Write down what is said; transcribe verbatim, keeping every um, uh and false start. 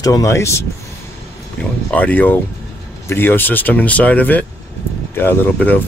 Still nice. You know, audio, video system inside of it. Got a little bit of